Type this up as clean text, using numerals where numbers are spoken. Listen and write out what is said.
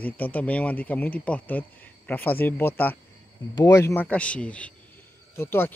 Então também é uma dica muito importante para fazer botar boas macaxeiras. Então tô aqui.